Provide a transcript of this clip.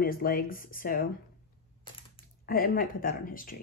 His legs, so I might put that on history.